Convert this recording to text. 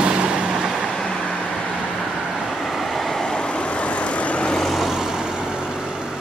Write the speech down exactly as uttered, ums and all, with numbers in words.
(no speech)